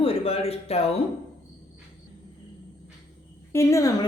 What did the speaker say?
ഒരുപാട് ഇഷ്ടമാവും. ഇന്ന് നമ്മൾ